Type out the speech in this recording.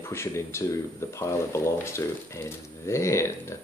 Push it into the pile it belongs to, and then